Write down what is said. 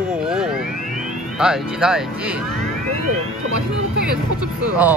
다 알지, 다 알지. 오, 저 맛있는 사탕이네, 초코칩스.